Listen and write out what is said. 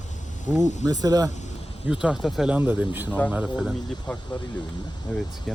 Bu mesela Utah'ta falan da demiştin onlara falan. O milli parklarıyla ünlü. Evet.